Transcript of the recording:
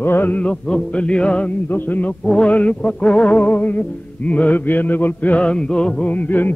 A los dos peleando se nos fue el facón, me viene golpeando un viento.